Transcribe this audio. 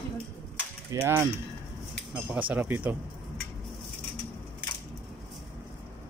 Yan. Napakasarap ito.